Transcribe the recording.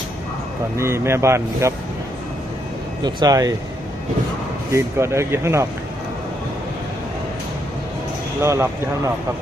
ตอนนี้แม่บ้านครับ ลูกชาย ยืนกอดเอิกอยู่ข้างนอก รอรับอยู่ข้างนอกครับ